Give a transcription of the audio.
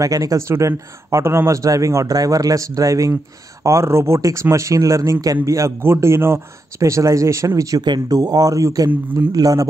Mechanical student, autonomous driving or driverless driving or robotics, machine learning can be a good, specialization which you can do, or you can learn about.